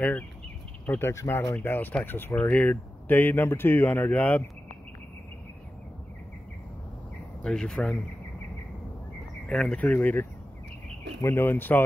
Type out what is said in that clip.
Eric, Protex Remodeling, Dallas, Texas. We're here day number 2 on our job. There's your friend, Aaron, the crew leader. Window installer.